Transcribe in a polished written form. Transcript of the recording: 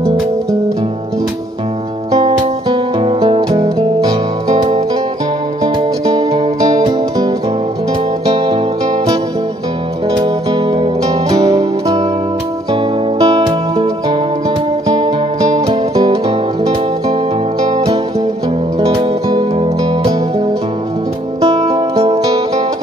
(no speech)